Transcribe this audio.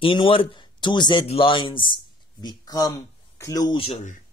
Inward, two Z lines become closure.